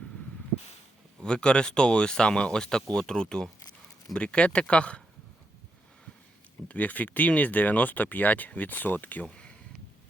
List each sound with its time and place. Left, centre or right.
1.2 s speech: centre
6.7 s speech: left